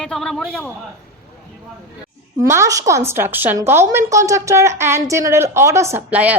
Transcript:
তো আমরা মরে যাব। Mass Construction, government contractor and general order supplier.